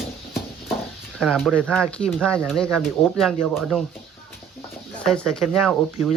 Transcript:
ขนาดบริท่าครีมท่าอย่างนี้ครับนี่อบอย่างเดียวบ่เอาน้อง ใส่เสื้อแขนยาวอบผิว